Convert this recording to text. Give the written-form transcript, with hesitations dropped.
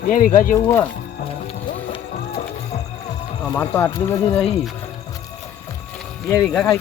2 વીઘા જેવું હોય. અમારે તો આટલી બધી નહીં. 2 વીઘા ખાલી.